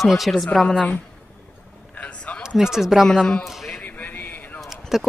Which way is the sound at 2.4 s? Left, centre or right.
Centre.